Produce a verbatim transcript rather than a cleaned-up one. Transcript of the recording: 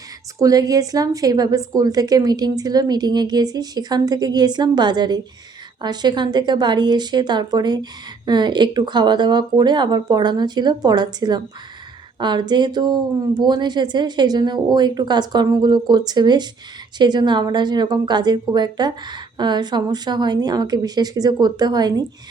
স্কুলে গিয়েছিলাম, সেইভাবে স্কুল থেকে মিটিং ছিল, মিটিংয়ে গিয়েছি, সেখান থেকে গিয়েছিলাম বাজারে, আর সেখান থেকে বাড়ি এসে তারপরে একটু খাওয়া দাওয়া করে আবার পড়ানো ছিল, পড়াচ্ছিলাম। আর যেহেতু বোন এসেছে সেই জন্য ও একটু কাজকর্মগুলো করছে বেশ, সেই জন্য আমরা সেরকম কাজের খুব একটা সমস্যা হয়নি, আমাকে বিশেষ কিছু করতে হয়নি।